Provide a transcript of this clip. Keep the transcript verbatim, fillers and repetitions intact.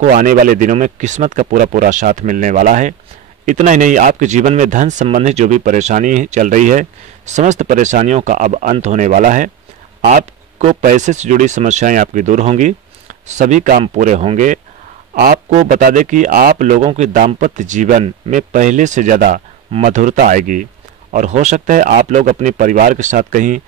को आने वाले दिनों में किस्मत का पूरा पूरा साथ मिलने वाला है। इतना ही नहीं, आपके जीवन में धन संबंधित जो भी परेशानी चल रही है, समस्त परेशानियों का अब अंत होने वाला है। आपको पैसे से जुड़ी समस्याएं आपकी दूर होंगी, सभी काम पूरे होंगे। आपको बता दें कि आप लोगों के दाम्पत्य जीवन में पहले से ज़्यादा मधुरता आएगी और हो सकता है आप लोग अपने परिवार के साथ कहीं।